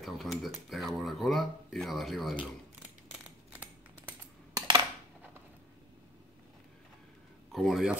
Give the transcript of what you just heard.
Está justamente pegada por la cola y la de arriba del lomo. Como le voy a